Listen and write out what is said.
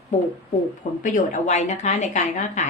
ปลูกผลประโยชน์เอาไว้นะคะ ในการค้าขาย